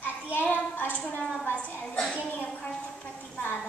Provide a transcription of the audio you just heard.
At the end of Ashwin Amavasya and the beginning of Kartik Pratipada.